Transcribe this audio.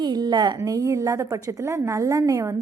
இல்லை நெய் இல்லாத பட்சத்தில் நல்லெண்ணெயை வந்து